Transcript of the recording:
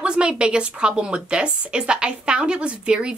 That was my biggest problem with this, is that I found it was very,